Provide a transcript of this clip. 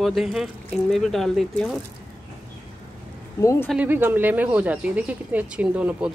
पौधे हैं, इनमें भी डाल देती हूँ। मूंगफली भी गमले में हो जाती है। देखिए कितनी अच्छी इन दोनों पौधों।